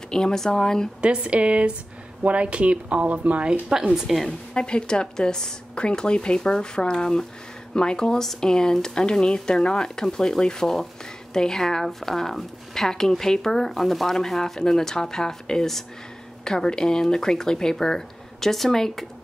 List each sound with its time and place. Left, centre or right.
0.1 s a woman's voice: centre
1.0 s speech: right
3.6 s speech: centre
4.1 s speech: centre
4.6 s a woman's voice: centre